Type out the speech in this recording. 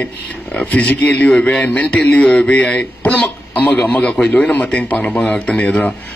Physically ꯑꯣꯏꯕ ꯌꯥꯏ, mentally ꯑꯣꯏꯕ ꯌꯥꯏ, ꯄꯨꯝꯅꯃꯛ ꯑꯃꯒ ꯑꯃꯒ ꯑꯩꯈꯣꯏ ꯂꯣꯏꯅ ꯃꯇꯦꯡ ꯄꯥꯡꯅꯕ ꯉꯥꯛꯇꯅꯤ꯫ ꯑꯗꯨꯅ꯫